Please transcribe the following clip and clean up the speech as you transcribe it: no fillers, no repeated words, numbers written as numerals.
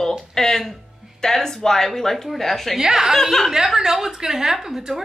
And that is why we like DoorDashing. Yeah, I mean, you never know what's gonna happen with